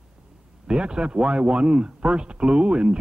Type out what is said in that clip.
The XFY-1 first flew in